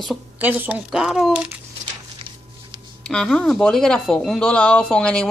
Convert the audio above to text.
Esos quesos son caros. Ajá, bolígrafo, $1 off on any.